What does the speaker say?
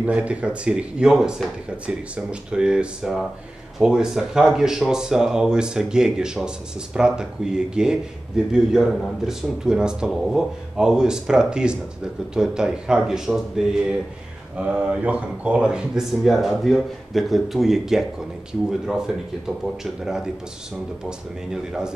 Na ETH Zürich. I ovo je sa ETH Zürich, samo što je ovo je sa H Geschossa, a ovo je sa G Geschossa, sa sprata koji je G, gde je bio Göran Andersson, tu je nastalo ovo, a ovo je sprat iznad, dakle to je taj H Geschoss gde je Johan Kolar, gde sam ja radio, dakle tu je Gecko, neki Uwe Drofenik je to počeo da radi, pa su se onda posle menjali.